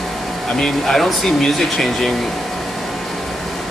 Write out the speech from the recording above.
I mean, I don't see music changing.